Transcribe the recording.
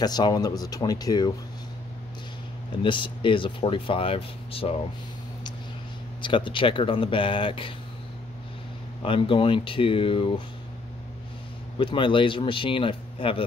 I saw one that was a 22, and this is a 45, so it's got the checkered on the back. I'm going to, with my laser machine, I have a